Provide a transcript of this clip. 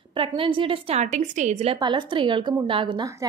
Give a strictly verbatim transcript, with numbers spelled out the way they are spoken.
പ്രഗ്നൻസിയുടെ starting സ്റ്റേജിൽ പല സ്ത്രീകൾക്കും ഉണ്ടാകുന്ന.